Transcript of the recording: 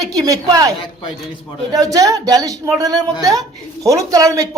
কি মেকপাই? এটা হচ্ছে ড্যানিশ মডেলের মধ্যে হলুদ কালার মেক।